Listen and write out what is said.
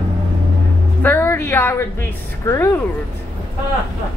30, I would be screwed.